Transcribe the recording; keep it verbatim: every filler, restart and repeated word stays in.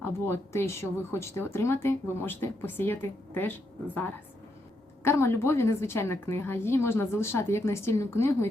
Або те, що ви хочете отримати, ви можете посіяти теж зараз. "Карма любові" — незвичайна книга. Її можна залишати як настільну книгу.